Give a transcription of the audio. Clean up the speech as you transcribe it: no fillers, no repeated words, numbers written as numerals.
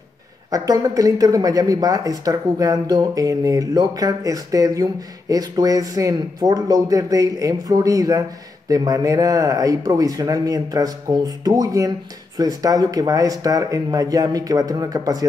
Actualmente el Inter de Miami va a estar jugando en el Lockhart Stadium, esto es en Fort Lauderdale, en Florida, de manera ahí provisional mientras construyen su estadio que va a estar en Miami, que va a tener una capacidad